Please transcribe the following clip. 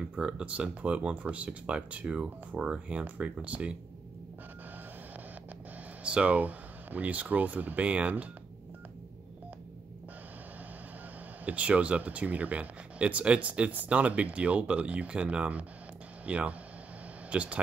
Let's input 14652 for ham frequency. So when you scroll through the band, it shows up the 2 meter band. It's not a big deal, but you can just type.